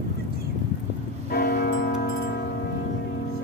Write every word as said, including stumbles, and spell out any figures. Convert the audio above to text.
(no speech)